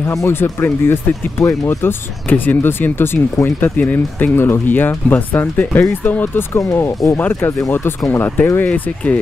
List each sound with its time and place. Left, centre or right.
0.1 s speech: left
6.6 s speech: left; by 9.2 s centre